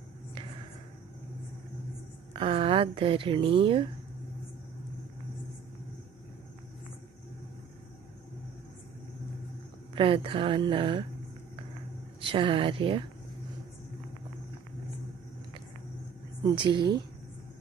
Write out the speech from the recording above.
आदरणीय प्रधानाचार्य जी।